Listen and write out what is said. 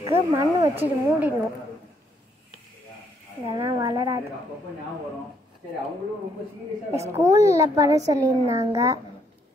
மண் வச்சு இது மூடிடணும், இதெல்லாம் வளராது. ஸ்கூலில் பண்ண சொல்லியிருந்தாங்க.